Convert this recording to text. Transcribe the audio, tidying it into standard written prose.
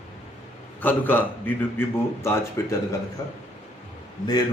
కనుక నేను మేము దాచిపెట్టాను కనుక నేను.